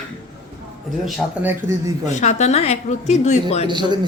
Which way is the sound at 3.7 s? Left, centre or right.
Centre.